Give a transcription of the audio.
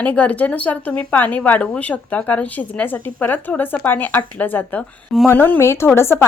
आणि गरजेनुसार तुम्ही पाणी वाढवू शकता, कारण शिजण्यासाठी परत थोडंसं पाणी आटलं जातं, म्हणून मी थोडंसं.